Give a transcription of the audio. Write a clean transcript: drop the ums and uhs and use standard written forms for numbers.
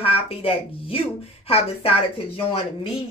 Happy that you have decided to join me.